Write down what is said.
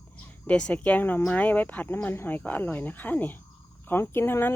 เด็ดใส่แกงหน่อไม้ไว้ผัดน้ำมันหอยก็อร่อยนะคะเนี่ย ของกินทั้งนั้น